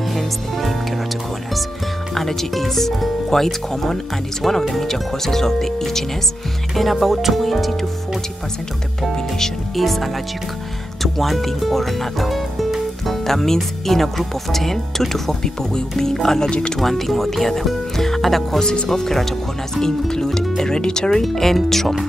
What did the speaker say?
Hence the name keratoconus. Allergy is quite common and is one of the major causes of the itchiness, and about 20 to 40% of the population is allergic to one thing or another. That means in a group of 10, 2 to 4 people will be allergic to one thing or the other. Other causes of keratoconus include hereditary and trauma.